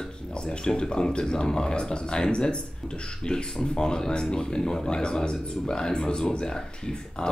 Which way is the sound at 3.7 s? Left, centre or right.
Left.